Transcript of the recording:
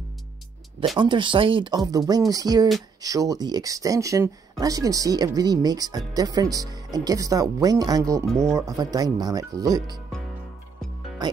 The underside of the wings here show the extension, and as you can see, it really makes a difference and gives that wing angle more of a dynamic look. I